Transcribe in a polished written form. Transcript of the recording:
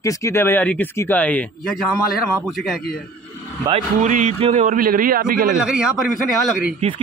किसकी दे यार, किसकी का है ये? ये जहाँ माल है वहाँ पूछे क्या की है भाई। पूरी यूपी में और भी लग रही है, आप भी क्या लग रही है? यहाँ परमिशन यहाँ लग रही। किसकी?